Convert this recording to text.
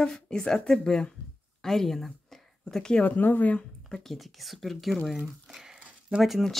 Из АТБ Арена. Вот такие вот новые пакетики с супергероями. Давайте начнем.